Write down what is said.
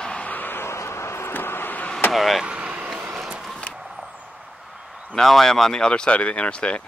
All right. Now I am on the other side of the interstate.